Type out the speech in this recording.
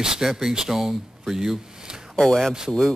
Stepping stone for you? Oh, absolutely.